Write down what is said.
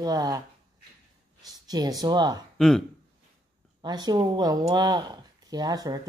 个金属。俺媳妇问我给俺孙。